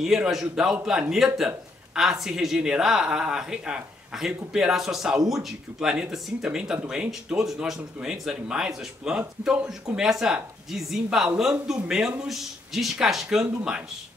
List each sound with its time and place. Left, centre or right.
0.0 s speech: centre
9.7 s speech: centre